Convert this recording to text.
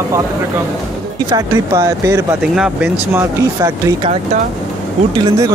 பார்த்துட்டு இருக்கோம். Tea factory பேர் பார்த்தீங்கன்னா benchmark tea factory. கரெக்டாக ஊட்டிலேருந்து.